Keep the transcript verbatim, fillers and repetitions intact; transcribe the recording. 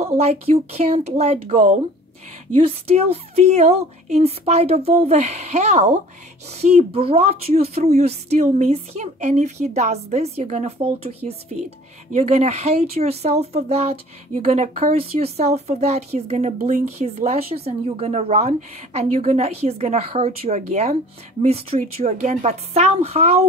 Like you can't let go. You still feel, in spite of all the hell he brought you through, you still miss him. And if he does this, you're gonna fall to his feet. You're gonna hate yourself for that. You're gonna curse yourself for that. He's gonna blink his lashes and you're gonna run, and you're gonna, he's gonna hurt you again, mistreat you again. But somehow